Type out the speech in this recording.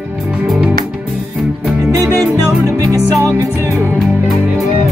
And they've been known to pick a song or two.